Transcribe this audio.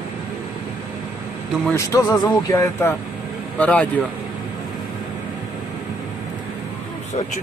Думаю, что за звуки, а это радио. Все, чуть.